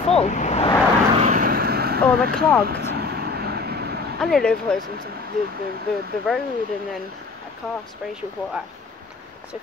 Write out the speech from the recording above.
Full. Or they're clogged. And it overflows into the road, and then a car sprays you with water. So.